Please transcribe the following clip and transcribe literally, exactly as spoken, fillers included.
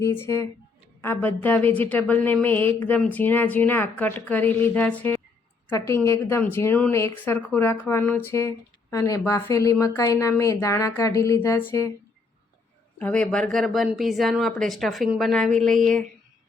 છે. આ બધા વેજીટેબલને મેં એકદમ ઝીણા ઝીણા કટ કરી લીધા છે. કટિંગ એકદમ ઝીણું ને એક સરખું રાખવાનું છે. અને બાફેલી મકાઈના મેં દાણા કાઢી લીધા છે. હવે બર્ગર બન પીઝાનું આપણે સ્ટફિંગ બનાવી લઈએ.